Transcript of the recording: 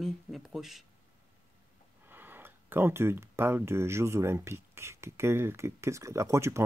Mes proches. Quand on te parle de Jeux olympiques, à quoi tu penses?